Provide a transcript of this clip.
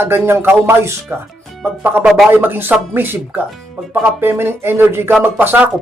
Ganyan ka, umayos ka. Magpakababae, maging submissive ka. Magpaka-feminine energy ka, magpasakop.